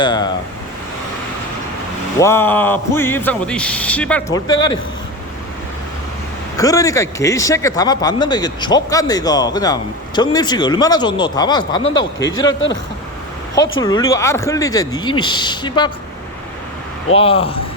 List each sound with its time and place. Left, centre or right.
0.0 s speech: centre
2.1 s speech: centre
6.6 s speech: centre
13.8 s speech: centre
17.2 s speech: centre